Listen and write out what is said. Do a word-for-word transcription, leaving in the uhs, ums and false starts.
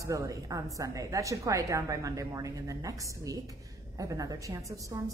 Possibility on Sunday. That should quiet down by Monday morning, and then next week I have another chance of storms.